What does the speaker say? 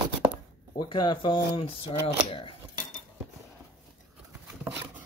What kind of phones are out there?